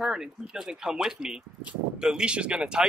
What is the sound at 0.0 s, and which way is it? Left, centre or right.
Speech, centre.